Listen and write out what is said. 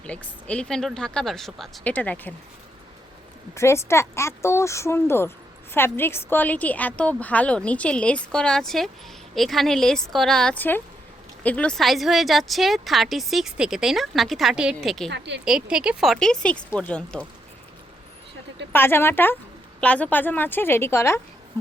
Complex, elephant road, Dhaka 1205। এটা দেখেন, ড্রেসটা এত সুন্দর, ফ্যাব্রিক্স কোয়ালিটি এত ভালো, নিচে লেস করা আছে, এখানে লেস করা আছে। এগুলো সাইজ হয়ে যাচ্ছে 36 থেকে, তাই না? নাকি 38 থেকে? 8 থেকে 46 পর্যন্ত। পাজামাটা প্লাজো পাজামা আছে রেডি করা।